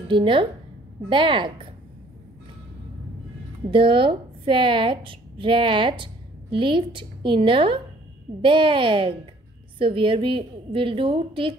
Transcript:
In a bag. The fat rat lived in a bag. So where we will do tick?